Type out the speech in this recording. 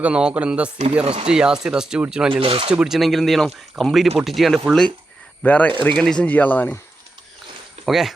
നോക്കണം എന്താ സ്ഥിതി. റെസ്റ്റ് യാസി റെസ്റ്റ് പിടിച്ചണോ അല്ലല്ലോ. റെസ്റ്റ് പിടിച്ചിട്ടുണ്ടെങ്കിൽ എന്ത് ചെയ്യണം? കംപ്ലീറ്റ് പൊട്ടിച്ച് കണ്ട് ഫുള്ള് വേറെ റീകണ്ടീഷൻ ചെയ്യാനുള്ളതാണ്. ഓക്കെ.